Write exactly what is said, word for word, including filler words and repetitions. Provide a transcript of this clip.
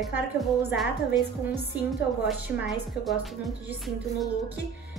É claro que eu vou usar, talvez com um cinto eu goste mais, porque eu gosto muito de cinto no look.